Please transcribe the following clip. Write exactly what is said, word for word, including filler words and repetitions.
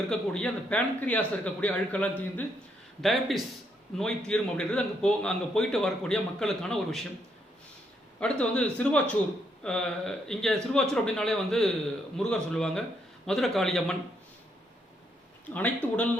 இருக்கக்கூடிய அந்த பேன்கிரியாஸ் இருக்கக்கூடிய அழுக்கெல்லாம் தீர்ந்து டயபிட்டிஸ் நோய் தீரும் அப்படின்றது அங்கே போ அங்கே போயிட்டு வரக்கூடிய மக்களுக்கான ஒரு விஷயம். அடுத்து வந்து சிறுவாச்சூர். இங்கே சிறுவாச்சூர் அப்படின்னாலே வந்து முருகர் சொல்லுவாங்க, மதுரை காளியம்மன். அனைத்து உடல்.